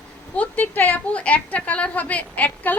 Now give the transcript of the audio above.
প্রত্যেকটাই আপু একটা কালার হবে এক কালার।